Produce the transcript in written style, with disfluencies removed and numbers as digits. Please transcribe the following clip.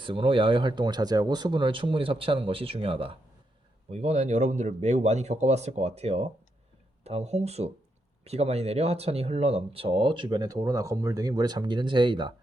있으므로 야외 활동을 자제하고 수분을 충분히 섭취하는 것이 중요하다. 뭐 이거는 여러분들 매우 많이 겪어봤을 것 같아요. 다음 홍수. 비가 많이 내려 하천이 흘러 넘쳐 주변의 도로나 건물 등이 물에 잠기는 재해이다.